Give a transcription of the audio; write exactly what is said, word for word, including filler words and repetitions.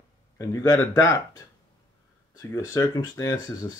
And you gotta adapt to your circumstances and